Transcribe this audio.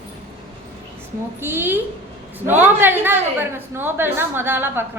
Smoky ஸ்னோபெல் தான் அங்கே பாருங்க. ஸ்னோபெல் தான் மொத ஆளாக பார்க்குறோம்.